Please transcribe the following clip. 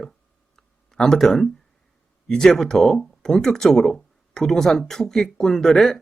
아무튼 이제부터 본격적으로 부동산 투기꾼들의